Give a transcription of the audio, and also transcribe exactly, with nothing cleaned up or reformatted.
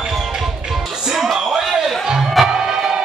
Simba oye!